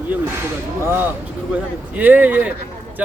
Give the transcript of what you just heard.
이행을 못해가지고 아. 그거 해야 될 것 같아요. 예, 예.